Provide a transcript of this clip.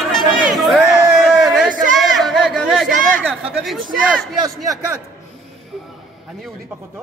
רגע, רגע, רגע, רגע, רגע, חברים, שנייה, שנייה, שנייה, cut. אני יהודי פחות טוב?